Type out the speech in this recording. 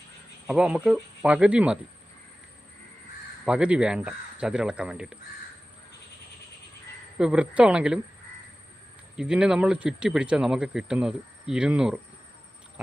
അപ്പോൾ നമുക്ക് പകുതി മതി, പകുതി വേണ്ട ചതുരളക്കാൻ വേണ്ടിയിട്ട്. ഇപ്പോൾ വൃത്തമാണെങ്കിലും ഇതിനെ നമ്മൾ ചുറ്റി പിടിച്ചാൽ നമുക്ക് കിട്ടുന്നത് 200.